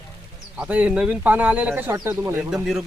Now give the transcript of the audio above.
आता हे नवीन पानं आलेले कसे वाटतं तुम्हाला? एकदम निरोगी.